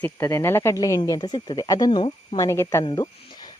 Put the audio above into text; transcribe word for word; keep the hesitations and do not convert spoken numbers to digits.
ಸಿಗ್ತದೆ, ನೆಲಕಡಲೆ ಹಿಂಡಿ ಅಂತ ಸಿಗ್ತದೆ. ಅದನ್ನು ಮನೆಗೆ ತಂದು.